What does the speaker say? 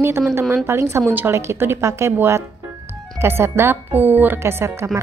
Ini teman-teman, paling sabun colek itu dipakai buat keset dapur, keset kamar.